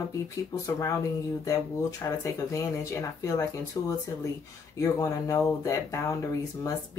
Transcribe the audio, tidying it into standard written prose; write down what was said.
Be people surrounding you that will try to take advantage, and I feel like intuitively you're going to know that boundaries must